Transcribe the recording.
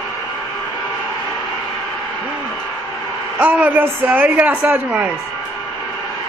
Ah, meu Deus do céu, é engraçado demais.